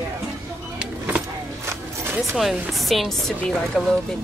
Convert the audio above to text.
This one seems to be like a little bit